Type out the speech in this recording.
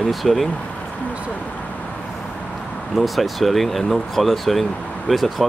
Any swelling? No swelling. No side swelling and no collar swelling. Where's the collar?